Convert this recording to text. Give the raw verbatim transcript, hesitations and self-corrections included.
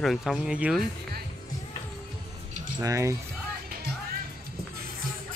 Rừng thông ở dưới. Đây.